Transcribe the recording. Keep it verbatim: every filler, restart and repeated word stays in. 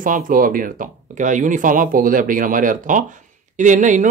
Flow அப்படின்னு அர்த்தம். ஓகேவா? யூனிஃபார்மாக போகுது அப்படிங்கிற மாதிரி அர்த்தம். இது என்ன இன்னும்.